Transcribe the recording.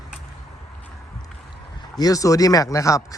Isuzu D-Max นะครับ